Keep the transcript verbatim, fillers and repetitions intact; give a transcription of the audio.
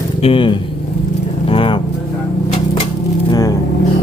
อืม อ้าว อ่า